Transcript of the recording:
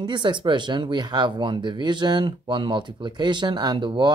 In this expression, we have one division, one multiplication, and